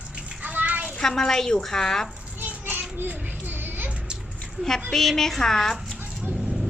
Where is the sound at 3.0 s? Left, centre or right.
Right.